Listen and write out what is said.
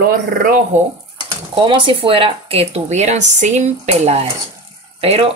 Rojo, como si fuera que tuvieran sin pelar. Pero